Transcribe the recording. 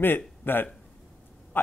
Admit that.